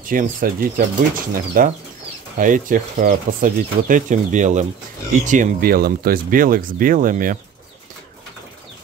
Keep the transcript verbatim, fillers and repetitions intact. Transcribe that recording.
Чем садить обычных, да? А этих посадить вот этим белым и тем белым. То есть белых с белыми.